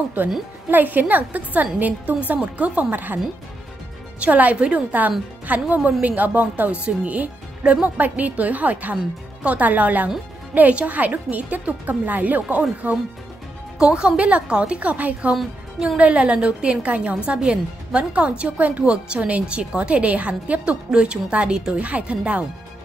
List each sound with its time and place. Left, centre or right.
0.7 s speech: right
4.2 s speech: right
13.7 s a woman's voice: centre